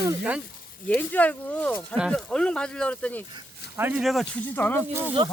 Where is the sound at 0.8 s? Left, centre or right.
Centre.